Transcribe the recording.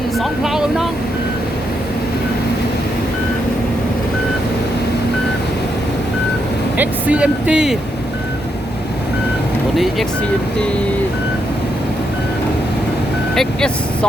สองเพลาพี่น้อง XCMG ตัวนี้ XCMG XS.